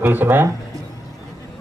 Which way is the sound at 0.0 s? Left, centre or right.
Right.